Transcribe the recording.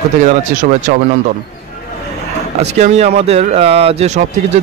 থেকে জানাচ্ছি শুভেচ্ছা অভিনন্দন। আজকে আমি আমাদের যে সব থেকে যে